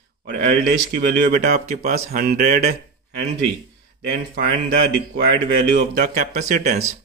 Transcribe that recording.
और L dash की value है बेटा आपके पास 100 henry. Then find the required value of the capacitance.